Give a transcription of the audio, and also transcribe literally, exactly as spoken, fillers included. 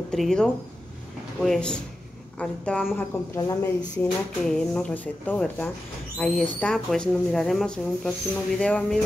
Nutrido. Pues ahorita vamos a comprar la medicina que él nos recetó, ¿verdad? Ahí está, pues nos miraremos en un próximo video, amigos.